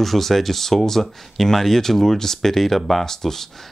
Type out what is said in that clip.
José de Souza e Maria de Lourdes Pereira Bastos.